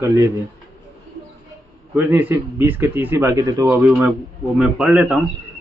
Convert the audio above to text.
कर लिए थे। कुछ नहीं, सिर्फ 20 के 30 ही बाकी थे, तो अभी मैं पढ़ लेता हूँ।